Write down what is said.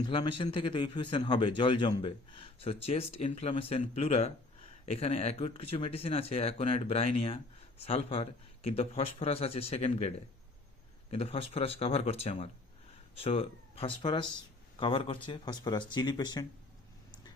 Inflammation থেকে তো effusion হবে, জল জমবে। So chest inflammation pleura, এখানে অ্যাকিউট কিছু মেডিসিন আছে, aconite, Bryonia, sulphur, কিন্তু ফসফরাস আছে সেকেন্ড গ্রেডে, কিন্তু ফসফরাস কভার করছে আমার। So phosphorus cover করছে, phosphorus chilli patient.